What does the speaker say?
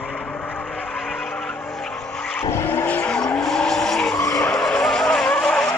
(no speech)